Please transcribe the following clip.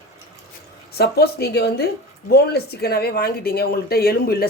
Suppose நீங்கள் வந்து boneless சிக்கனாகவே வாங்கிட்டீங்க, உங்கள்கிட்ட எலும்பு இல்லை.